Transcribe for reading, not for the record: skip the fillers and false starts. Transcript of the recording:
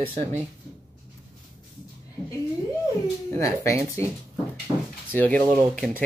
They sent me. Isn't that fancy? So you'll get a little container.